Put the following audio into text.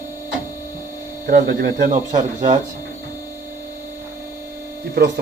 Teraz będziemy ten obszar grzać i prosto.